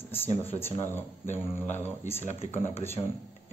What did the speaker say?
Siendo flexionado de un lado y se le aplica una presión.